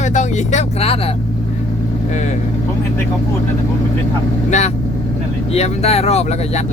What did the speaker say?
ไม่ต้องเหยียบคลัตช์อ่ะ เออ ผมเห็นแต่เขาพูดนะแต่ผมไม่เคยทำ นะ นั่นเลย เหยียบมันได้รอบแล้วก็ยัด